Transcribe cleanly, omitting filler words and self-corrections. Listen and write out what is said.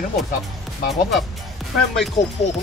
ทั้งหมดครับ มาพร้อมกับแม่ไมโครโฟนของ